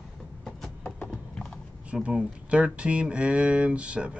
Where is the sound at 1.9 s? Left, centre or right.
Centre.